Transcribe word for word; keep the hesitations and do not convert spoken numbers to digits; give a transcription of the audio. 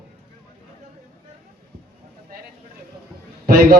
ಪೈಗ.